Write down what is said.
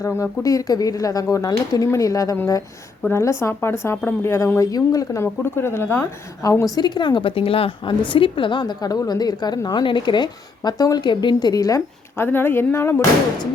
குடியிருக்க வீடு இல்லாதவங்க, ஒரு நல்ல துணிமணி இல்லாதவங்க, ஒரு நல்ல சாப்பாடு சாப்பிட முடியாதவங்க, இவங்களுக்கு நம்ம கொடுக்குறதுல தான் அவங்க சிரிக்கிறாங்க பார்த்தீங்களா? அந்த சிரிப்பில் தான் அந்த கடவுள் வந்து இருக்காருன்னு நான் நினைக்கிறேன். மற்றவங்களுக்கு எப்படின்னு தெரியல. அதனால என்னால் முடிஞ்ச ஒரு சின்ன.